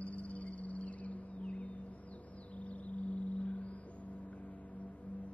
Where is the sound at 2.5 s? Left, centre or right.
Left.